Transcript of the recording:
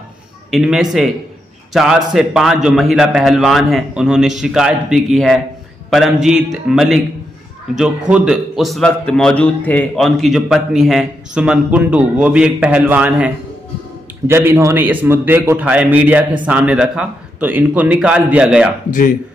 इनमें से 4 से 5 जो महिला पहलवान हैं उन्होंने शिकायत भी की है। परमजीत मलिक जो खुद उस वक्त मौजूद थे और उनकी जो पत्नी है सुमन कुंडू, वो भी एक पहलवान है। जब इन्होंने इस मुद्दे को उठाया, मीडिया के सामने रखा, तो इनको निकाल दिया गया। जी।